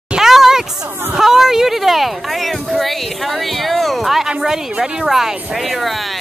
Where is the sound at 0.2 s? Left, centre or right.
Centre.